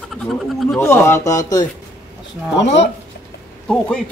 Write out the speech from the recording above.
Loko Ulo to ah. ata ito eh. Ito na nga. 2K.